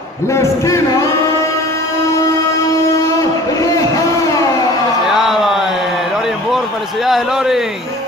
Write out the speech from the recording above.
La esquina. Felicidades, Lorin Burr, felicidades, Lorin.